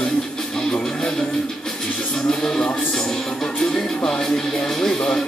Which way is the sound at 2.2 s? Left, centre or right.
Centre.